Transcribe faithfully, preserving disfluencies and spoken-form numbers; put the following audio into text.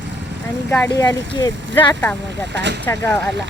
आणि गाडी आली की जाता मग आता आमच्या गावाला.